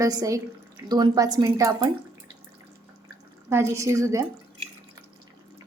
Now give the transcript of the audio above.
थोडंसं एक 2-5 मिनटं आपण भाजी शिजू द्या.